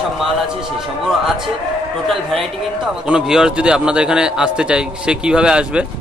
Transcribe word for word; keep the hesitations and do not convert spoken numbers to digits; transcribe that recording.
সব মাল আছে সেসবও আছে। টোটাল ভ্যারাইটি কিন্তু আমাদের। কোনো ভিউয়ার্স যদি আপনাদের এখানে আসতে চাই, সে কিভাবে আসবে?